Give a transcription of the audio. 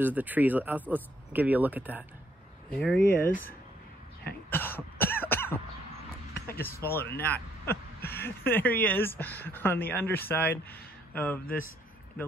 The trees. Let's give you a look at that. There he is. I just swallowed a gnat. There he is on the underside of this, the